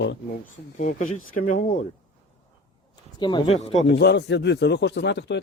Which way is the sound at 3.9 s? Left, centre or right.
Left.